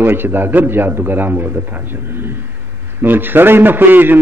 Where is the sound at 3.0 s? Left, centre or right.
Right.